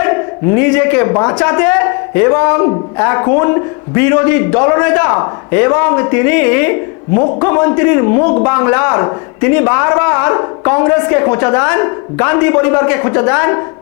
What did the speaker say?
নিজেকে বাঁচাতে এবং এখন বিরোধী দলনেতা এবং তিনি মুখ্যমন্ত্রীর মুখ বাংলার, তিনি বারবার কংগ্রেসকে খোঁচা দেন, গান্ধী পরিবারকে খোঁচা দেন।